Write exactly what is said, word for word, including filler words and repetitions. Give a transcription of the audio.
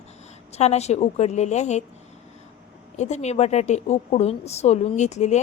छान असे उकडलेले आहेत. इथं मी बटाटे उकडून सोलून घेतलेले.